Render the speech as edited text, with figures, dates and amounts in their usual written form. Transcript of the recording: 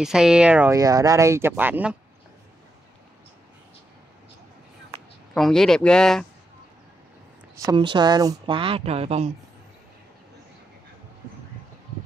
Xe rồi ra đây chụp ảnh lắm. Còn giấy đẹp ghê. Xum xuê luôn, quá trời bông.